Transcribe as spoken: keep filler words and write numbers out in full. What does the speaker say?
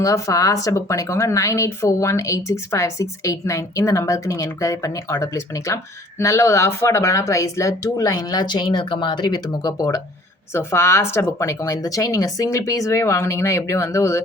ஃபாஸ்ட்டாக புக் பண்ணிக்கோங்க. Nine eight four one eight six five six eight nine இந்த நம்பருக்கு நீங்கள் என்கொயரி பண்ணி ஆர்டர் ப்ளேஸ் பண்ணிக்கலாம். நல்ல ஒரு அஃபோர்டபுளான ப்ரைஸில் டூ லைனில் செயின் இருக்க மாதிரி வித் முகப்போடு. ஸோ ஃபாஸ்ட்டாக புக் பண்ணிக்கோங்க. இந்த செயின் நீங்கள் சிங்கிள் பீஸ்வே வாங்கினீங்கன்னா எப்படியும் வந்து ஒரு.